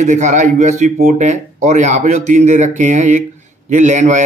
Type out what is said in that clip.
दिखा रहा है यूएसबी पोर्ट है, और यहाँ पे जो तीन दे रखे हैं, एक ये लैन वायर।